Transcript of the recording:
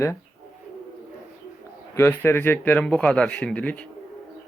Göstereceklerim bu kadar şimdilik.